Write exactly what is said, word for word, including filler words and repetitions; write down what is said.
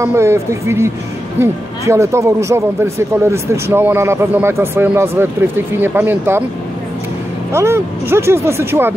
W tej chwili hmm, fioletowo-różową wersję kolorystyczną. Ona na pewno ma jakąś swoją nazwę, której w tej chwili nie pamiętam. Ale rzecz jest dosyć ładna.